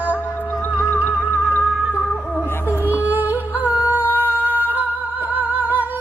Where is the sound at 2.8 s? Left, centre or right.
Right.